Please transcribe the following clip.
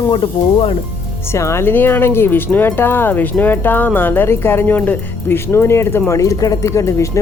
അങ്ങോട്ട് പോവുകയാണ്. ശാലിനിയാണെങ്കിൽ വിഷ്ണുവേട്ടാ വിഷ്ണുവേട്ടാ നലറി കരഞ്ഞുകൊണ്ട് വിഷ്ണുവിനെ എടുത്ത് മടിയിൽ കിടത്തിക്കൊണ്ട് വിഷ്ണു.